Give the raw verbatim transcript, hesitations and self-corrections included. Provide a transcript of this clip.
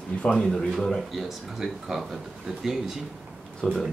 You found it in the river, right? Yes, because it got the, the tail, you see? So the.